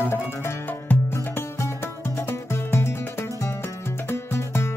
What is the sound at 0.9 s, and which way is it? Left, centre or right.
Music, left.